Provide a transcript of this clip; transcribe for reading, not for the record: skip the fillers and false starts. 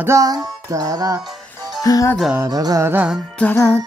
따란 따라 따라라란 따란.